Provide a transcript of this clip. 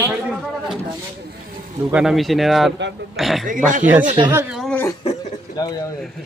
দুখানা মেশিনের আর বাকি আছে।